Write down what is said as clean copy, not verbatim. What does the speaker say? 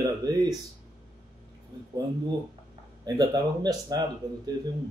Primeira vez foi quando ainda estava no mestrado, quando teve um